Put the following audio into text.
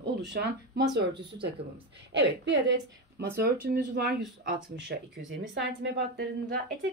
Oluşan masa örtüsü takımımız. Evet, bir adet masa örtümüz var 160'a 220 cm ebatlarında. Etek